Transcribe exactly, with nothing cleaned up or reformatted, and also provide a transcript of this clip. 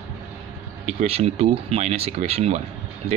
equation two minus equation one.